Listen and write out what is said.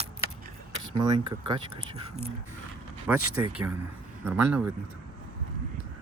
Якась маленька качка чи що? Бачите, яке воно? Нормально видно там?